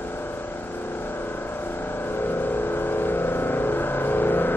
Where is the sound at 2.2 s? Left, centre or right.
Left.